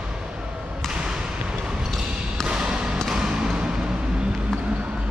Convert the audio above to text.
(no speech)